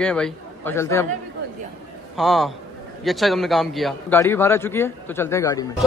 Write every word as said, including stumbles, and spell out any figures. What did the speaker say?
भाई और चलते हैं अब। हाँ ये अच्छा तुमने काम किया। गाड़ी भी बाहर आ चुकी है तो चलते हैं गाड़ी में।